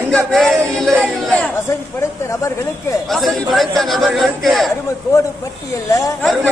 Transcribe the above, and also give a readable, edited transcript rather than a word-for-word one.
எங்க பேரு இல்ல இல்ல. வசதி படைத்த நபர்களுக்கு, வசதி படைத்த நபர்களுக்கு வறுமை கோடு பட்டியல்ல.